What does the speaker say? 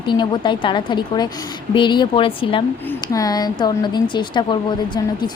নেবো, তাই তাড়াতাড়ি করে বেরিয়ে পড়েছিলাম। তো অন্যদিন চেষ্টা করবো ওদের জন্য কিছু।